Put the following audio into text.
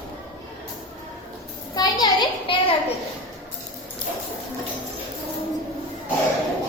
കഴിഞ്ഞവര് പേന താഴ്ത്തി.